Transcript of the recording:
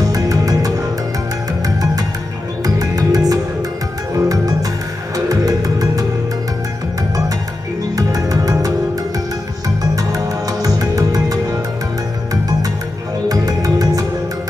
(no speech)